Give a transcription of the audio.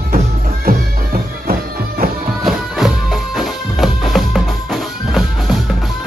(no speech)